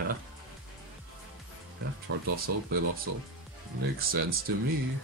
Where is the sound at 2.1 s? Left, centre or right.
Right.